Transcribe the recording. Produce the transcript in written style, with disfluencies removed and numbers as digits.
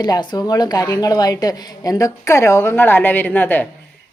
അസുഖങ്ങളും കാര്യങ്ങളുമായിട്ട് എന്തൊക്കെ രോഗങ്ങളല്ലേ വരുന്നത്.